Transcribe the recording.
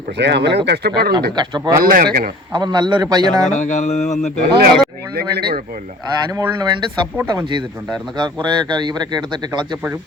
പക്ഷേ അവനും കഷ്ടപ്പാടുണ്ട്. അവൻ കഷ്ടപ്പാടുണ്ട്. നല്ല ചെറുക്കനാ. അവൻ നല്ലൊരു പയ്യനാണ്. സാധാരണക്കാരനിൽ വന്നിട്ട് ഇല്ലെങ്കിലും കുഴപ്പമില്ല. അനുമോളിന് വേണ്ടി സപ്പോർട്ട് അവൻ ചെയ്തിട്ടുണ്ടായിരുന്നു. കുറേയൊക്കെ ഇവരൊക്കെ എടുത്തിട്ട് കളച്ചപ്പോഴും.